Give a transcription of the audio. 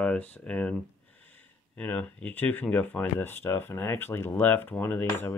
And you know, you too can go find this stuff. And I actually left one of these. I